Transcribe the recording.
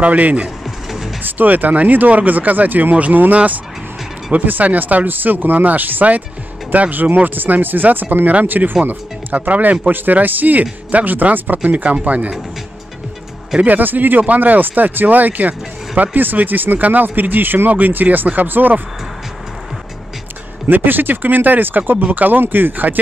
Управления. Стоит она недорого, заказать ее можно у нас. В описании оставлю ссылку на наш сайт. Также можете с нами связаться по номерам телефонов. Отправляем Почтой России, также транспортными компаниями. Ребят, если видео понравилось, ставьте лайки, подписывайтесь на канал, впереди еще много интересных обзоров. Напишите в комментарии, с какой бы вы колонкой хотели.